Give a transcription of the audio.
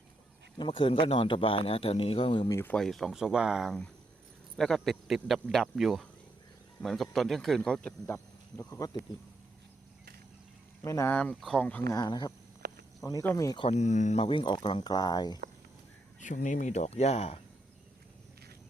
เมื่อคืนก็นอนสบายนะแถวนี้ก็มีไฟส่องสว่าง แล้วก็ติดติดดับดับๆอยู่ เหมือนกับตอนเที่ยงคืนเขาจะดับแล้วเขาก็ติดอีก แม่น้ำคลองพังงานะครับ ตรงนี้ก็มีคนมาวิ่งออกกำลังกาย ช่วงนี้มีดอกหญ้า